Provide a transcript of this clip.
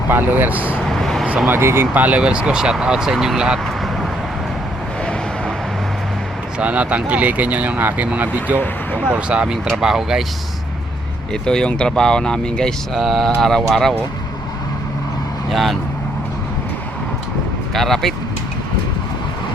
Followers. Sa magiging followers ko, shout out sa inyong lahat. Sana tangkilikin nyo yung aking mga video tungkol sa aming trabaho, guys. Ito yung trabaho namin, guys, araw-araw, oh. Yan. Karapit.